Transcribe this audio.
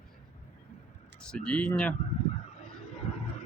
Сидіння.